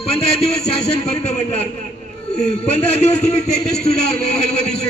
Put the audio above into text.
15 दिवस शासन फक्त म्हणणार, 15 दिवस तुम्ही स्टेटस ठेवणार मोबाईल मध्ये.